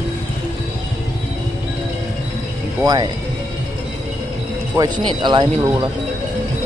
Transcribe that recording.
กล้วย กล้วยชนิดอะไรไม่รู้ละ